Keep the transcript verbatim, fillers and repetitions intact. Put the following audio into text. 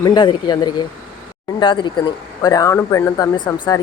മിണ്ടാതിരിക്കുക ചന്ദ്രികയെ, മിണ്ടാതിരിക്കുന്നേ. ഒരാണും പെണ്ണും തമ്മിൽ സംസാരിക്കും.